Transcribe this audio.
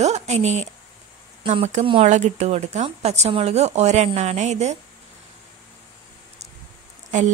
ഇനി നമുക്ക് മുളകിട്ട് കൊടുക്കാം. പച്ചമുളക് ഒരെണ്ണാണ് ഇത്.